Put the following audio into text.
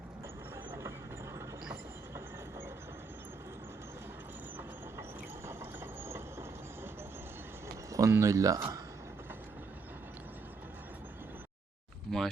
ഒന്നുമില്ല.